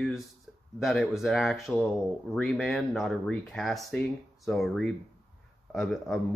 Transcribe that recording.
That it was an actual reman, not a recasting. So a